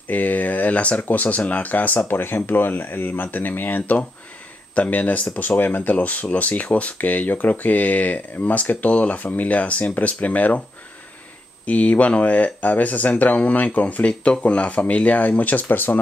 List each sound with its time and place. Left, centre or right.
0.1 s speech: left
11.6 s speech: left